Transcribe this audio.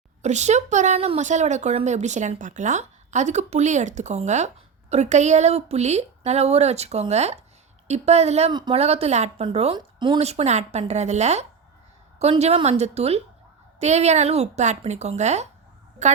ஒரு சூப்பரான மசாலா வடை குழம்பு எப்படி செய்யலான்னு பார்க்கலாம். அதுக்கு புளி எடுத்துக்கோங்க. ஒரு கையளவு புளி நல்லா ஊற வச்சுக்கோங்க. இப்போ அதில் மிளகாத்தூள் ஆட் பண்ணுறோம். 3 ஸ்பூன் ஆட் பண்ணுறேன். அதில் கொஞ்சமாக மஞ்சத்தூள், தேவையான அளவு உப்பு ஆட் பண்ணிக்கோங்க.